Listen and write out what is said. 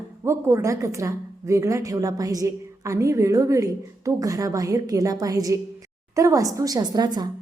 व कोरडा कचरा वेगळा ठेवला पाहिजे आणि वेळोवेळी तो घराबाहेर केला पाहिजे. तर वास्तुशास्त्राचा.